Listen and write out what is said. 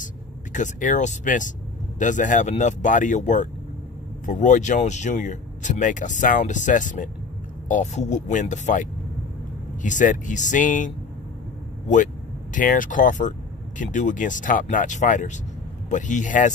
Because Errol Spence doesn't have enough body of work for Roy Jones Jr. to make a sound assessment of who would win the fight. He said he's seen what Terence Crawford can do against top-notch fighters, but he has